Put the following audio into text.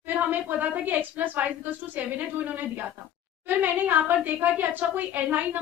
फिर हमें पता था कि x plus y equals to 7 है जो इन्होंने दिया था। फिर मैंने यहाँ पर देखा कि अच्छा कोई ni।